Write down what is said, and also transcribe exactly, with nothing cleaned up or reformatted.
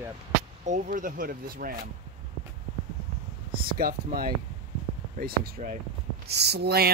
Over the hood of this Ram, scuffed my racing stripe, slammed.